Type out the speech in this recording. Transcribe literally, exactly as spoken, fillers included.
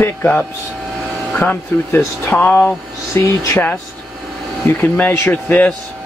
Pickups come through this tall C chest. You can measure this.